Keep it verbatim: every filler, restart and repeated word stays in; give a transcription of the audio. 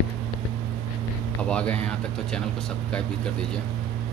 अब आ गए हैं यहाँ तक तो चैनल को सब्सक्राइब भी कर दीजिए।